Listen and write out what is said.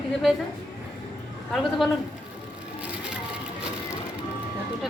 খিদে পেয়েছে? কারোর কথা বলো না। কতটা।